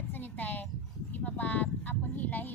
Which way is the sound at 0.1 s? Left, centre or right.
Left.